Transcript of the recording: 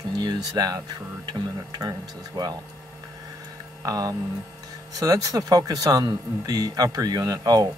Can use that for 2-minute turns as well. So that's the focus on the upper unit. Oh,